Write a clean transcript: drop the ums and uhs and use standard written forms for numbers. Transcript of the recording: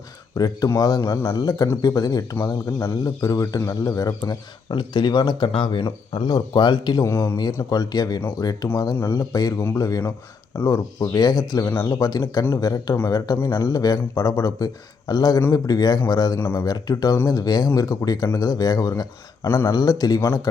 ஒரு 8 மாதங்களான நல்ல கன்று போய் பார்த்தீங்கன்னா 8 மாதங்களுக்கு நல்ல பெருவெட்டு, நல்ல விறப்புங்க. நல்ல தெளிவான கண்ணாக வேணும். நல்ல ஒரு குவாலிட்டியில் மீறின குவாலிட்டியாக வேணும். ஒரு 8 மாதம் நல்ல பயிர் கொம்பில் வேணும். நல்ல ஒரு வேகத்தில் வேணும். நல்லா பார்த்தீங்கன்னா கன்று விரட்டாமே நல்ல வேகம், படபடப்பு. எல்லா கன்றுமே இப்படி வேகம் வராதுங்க. நம்ம விரட்டி விட்டாலுமே அந்த வேகம் இருக்கக்கூடிய கன்றுங்க தான் வேகம் வருங்க. ஆனால் நல்ல தெளிவான கன்று.